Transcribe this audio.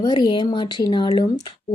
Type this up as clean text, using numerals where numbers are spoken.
எவர் ஏமாற்றினாலும்.